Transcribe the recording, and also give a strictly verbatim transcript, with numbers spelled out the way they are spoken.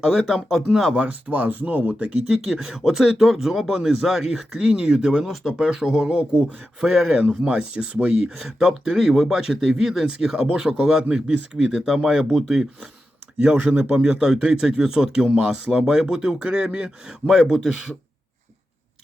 Але там одна верства, знову таки. Тільки оцей торт зроблений за ріхтлінією дев'яносто першого року Ф Р Н в масі своїй. Там три, ви бачите, віденських або шоколадних бісквіти. Там має бути, я вже не пам'ятаю, тридцять відсотків масла має бути в кремі, має бути ш-.